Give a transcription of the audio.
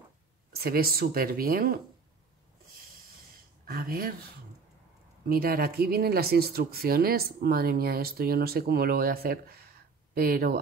Se ve súper bien. A ver, mirar, aquí vienen las instrucciones. Madre mía, esto yo no sé cómo lo voy a hacer, pero...